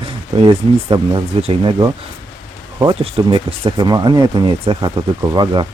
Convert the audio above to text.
To jest nic tam nadzwyczajnego. Chociaż tu jakaś cechę ma, a nie, to nie jest cecha, to tylko waga.